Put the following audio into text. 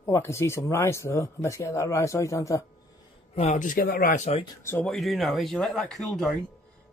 Oh, I can see some rice though. I best get that rice out, haven't I? Right, I'll just get that rice out. So what you do now is you let that cool down.